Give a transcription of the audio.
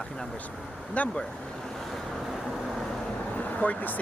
Lucky numbers mo. Number 46.